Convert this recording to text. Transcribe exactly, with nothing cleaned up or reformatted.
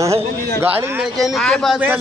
गाड़ी मैकेनिक के पास।